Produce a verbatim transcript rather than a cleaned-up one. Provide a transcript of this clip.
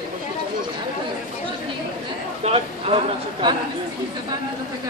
Tak, dobra, czekamy. Pan wystylizowany do tego.